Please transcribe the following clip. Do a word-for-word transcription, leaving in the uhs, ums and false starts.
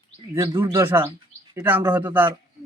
যে দুর্দশা, এটা আমরা হয়তো তার।